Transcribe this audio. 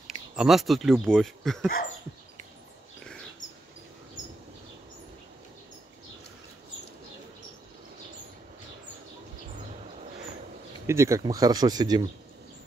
А нас тут любовь. Видите, как мы хорошо сидим.